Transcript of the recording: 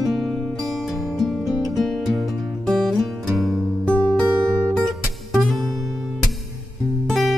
(no speech)